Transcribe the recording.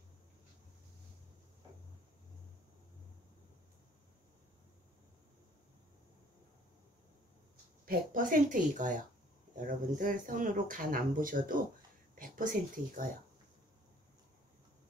100% 익어요. 여러분들 손으로 간 안 보셔도 100% 익어요.